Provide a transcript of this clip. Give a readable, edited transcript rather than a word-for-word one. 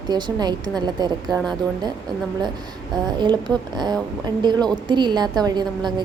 അത്യാവശ്യം നൈറ്റ് നല്ല തിരക്കാണ്. അതുകൊണ്ട് നമ്മൾ എളുപ്പം വണ്ടികൾ ഒത്തിരി ഇല്ലാത്ത വഴി നമ്മളങ്ങ്.